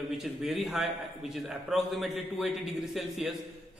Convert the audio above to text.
Which is very high, which is approximately 280 degrees Celsius.